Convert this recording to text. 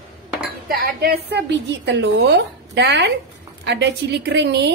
Kita ada sebiji telur dan ada cili kering ni.